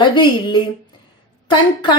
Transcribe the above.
அளவே இல்லை. தன்.